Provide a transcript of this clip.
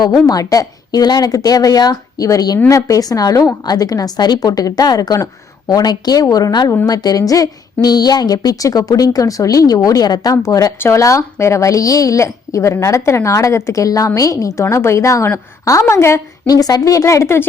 மாட்ட. இதெல்லாம் எனக்கு தேவையா? இவர் என்ன பேசினாலும் அதுக்கு நான் சரி போட்டுக்கிட்டு தான் இருக்கணும். உனக்கே ஒரு நாள் உண்மை தெரிஞ்சு நீ ஏன் இங்க பிச்சுக்க புடிங்கன்னு சொல்லி இங்க ஓடி அறத்தான் போற. சோலா, வேற வழியே இல்லை. இவர் நடத்துற நாடகத்துக்கு எல்லாமே நீ துணை போய் தான் ஆகணும். ஆமாங்க, நீங்க சர்டிபிகேட்லாம் எடுத்து வச்சு.